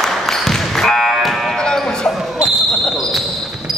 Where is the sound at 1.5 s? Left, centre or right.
Centre.